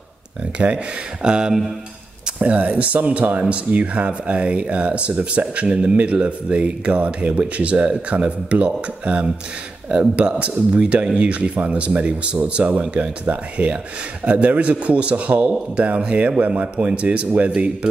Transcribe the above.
Okay. Sometimes you have a sort of section in the middle of the guard here, which is a kind of block, but we don't usually find those medieval swords, so I won't go into that here. There is, of course, a hole down here where my point is, where the